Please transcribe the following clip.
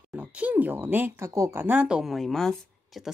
金魚をね、描こうかなと思います。ちょっと。